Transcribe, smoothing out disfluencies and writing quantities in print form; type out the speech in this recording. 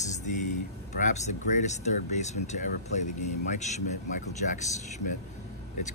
This is perhaps the greatest third baseman to ever play the game, Mike Schmidt, Michael Jack Schmidt. It's